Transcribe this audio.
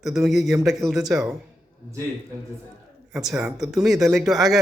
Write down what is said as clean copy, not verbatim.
তো তুমি কি গেমটা খেলতে চাও? জি, খেলতে চাই। আচ্ছা, তো তুমি তাহলে একটু আগে।